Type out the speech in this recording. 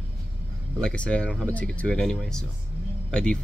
But like I said, I don't have a ticket to it anyway, so by default.